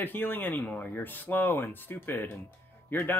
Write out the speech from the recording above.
At healing anymore. You're slow and stupid and you're dying.